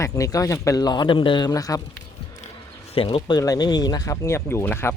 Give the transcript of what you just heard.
แม็กนี้ก็ยังเป็นล้อเดิมๆนะครับ เสียงลูกปืนอะไรไม่มีนะครับ เงียบอยู่นะครับ